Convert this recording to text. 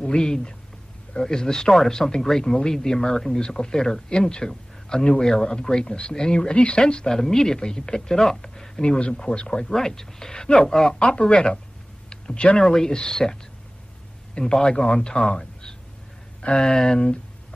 Is the start of something great and will lead the American musical theater into a new era of greatness. And he sensed that immediately. He picked it up, and he was, of course, quite right. No, operetta generally is set in bygone times, and